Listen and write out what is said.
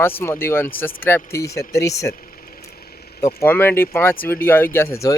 પાંચમો દિવસ, સબસ્ક્રાઈબ થઈ છે 30 જ. તો કોમેડી પાંચ વિડીયો આવી ગયા છે, જોઈ.